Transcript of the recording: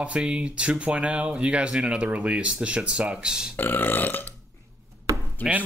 Coffee 2.0. You guys need another release. This shit sucks. And